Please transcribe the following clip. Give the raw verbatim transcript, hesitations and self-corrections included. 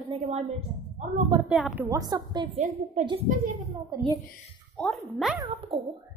करने के बाद मेरे चैनल और लोग बढ़ते हैं आपके व्हाट्सअप पे, फेसबुक पे, जिस पे शेयर करना हो करिए। और मैं आपको।